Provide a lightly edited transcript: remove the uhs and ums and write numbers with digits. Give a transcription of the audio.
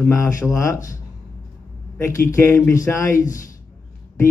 Martial arts. Becky Kane, besides